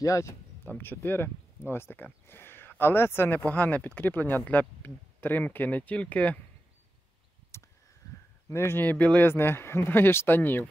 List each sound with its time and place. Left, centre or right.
0.0 s speech: left
0.7 s speech: left
7.5 s a sound: left
8.5 s speech: left
9.3 s speech: left